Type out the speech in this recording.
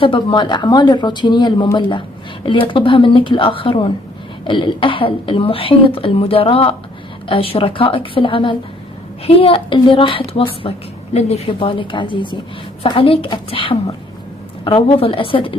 بسبب ما الأعمال الروتينية المملة اللي يطلبها منك الآخرون، الأهل، المحيط، المدراء، شركائك في العمل، هي اللي راح توصلك للي في بالك عزيزي. فعليك التحمل. روض الأسد.